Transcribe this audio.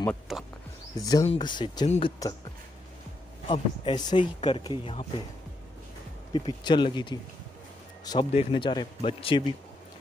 तक, जंग से जंग तक। अब ऐसे ही करके यहाँ पे ये पिक्चर लगी थी, सब देखने जा रहे, बच्चे भी।